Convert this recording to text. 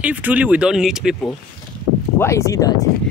If truly we don't need people, why is it that